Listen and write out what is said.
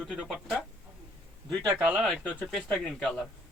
সুতি দোপাট্টা, দুইটা কালার, আর একটা হচ্ছে পেস্তা গ্রিন কালার।